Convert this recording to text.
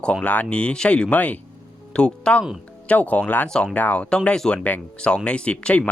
ของร้านนี้ใช่หรือไม่ ถูกต้องเจ้าของร้าน2ดาวต้องได้ส่วนแบ่ง2 ใน 10ใช่ไหม